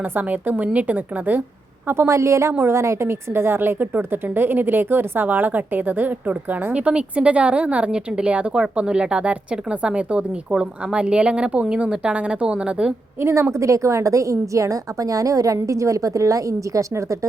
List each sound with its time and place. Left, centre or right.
0.0 s a woman's voice: right
1.9 s a woman's voice: right
6.7 s a woman's voice: centre
13.1 s a woman's voice: right